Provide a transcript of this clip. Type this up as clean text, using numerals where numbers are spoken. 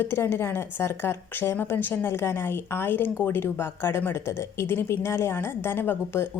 22-നാണ് സർക്കാർ ക്ഷേമ പെൻഷൻ നൽകാനായി 1000 കോടി രൂപ കടമെടുത്തത്. ഇതിന് പിന്നാലെയാണ് ധനവകുപ്പ്.